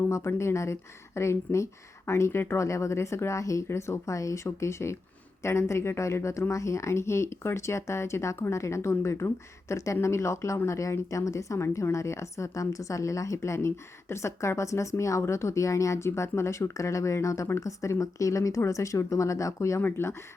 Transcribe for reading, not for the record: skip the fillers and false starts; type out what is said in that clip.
Room आपण देणार आहेत रेंटने. आणि इकडे ट्रॉल्या वगैरे सगळं आहे. इकडे सोफा आहे, शोकेश आहे. त्यानंतर इकडे टॉयलेट बाथरूम आहे. आणि हे इकडचे आता जे दाखवणार आहे ना दोन बेडरूम, तर त्यांना मी लॉक लावणार आहे आणि त्यामध्ये सामान ठेवणार आहे. असं आता आमचं चाललेलं आहे प्लॅनिंग. तर सकाळपासूनच मी आवरत होती आणि अजिबात मला शूट करायला वेळ नव्हता, पण कसं तरी मग केलं मी थोडंसं शूट, तुम्हाला दाखवूया म्हटलं.